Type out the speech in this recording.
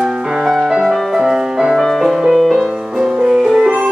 (no speech)